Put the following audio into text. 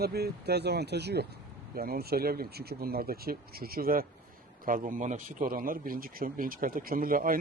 Bir dezavantajı yok. Yani onu söyleyebilirim. Çünkü bunlardaki uçucu ve karbon monoksit oranları birinci kalite kömürle aynı.